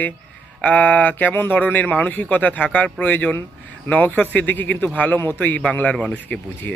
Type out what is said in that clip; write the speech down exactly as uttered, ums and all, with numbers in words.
আহ, কেমন ধরনের মানসিকতা থাকার প্রয়োজন, নওশাদ সিদ্দিকী কিন্তু ভালো মতোই বাংলার মানুষকে বুঝিয়ে।